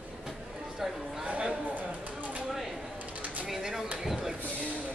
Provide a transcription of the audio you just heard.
I just started laughing. Who wouldn't? I mean, they don't use like the end.